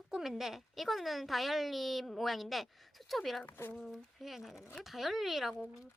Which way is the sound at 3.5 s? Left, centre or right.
Left.